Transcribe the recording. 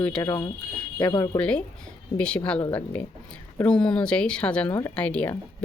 দুইটা রং ব্যবহার করলে বেশি ভালো লাগবে। রুম অনুযায়ী সাজানোর আইডিয়া।